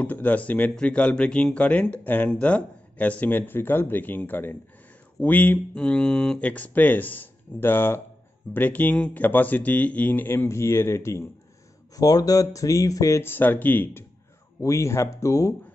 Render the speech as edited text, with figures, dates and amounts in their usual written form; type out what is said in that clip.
The symmetrical braking current and the asymmetrical braking current. We express the braking capacity in MVA rating. For the three phase circuit, we have to